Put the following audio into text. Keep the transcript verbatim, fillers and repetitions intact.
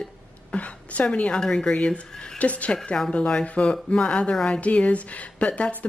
So many other ingredients. Just check down below for my other ideas, but that's the